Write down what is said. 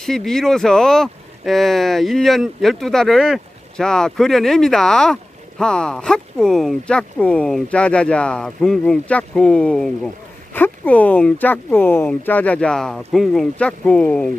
12로서 1년 12달을 자 그려냅니다. 합궁 짝궁 짜자자 궁궁 짝궁궁 합궁 짝궁 짜자자 궁궁 짝궁.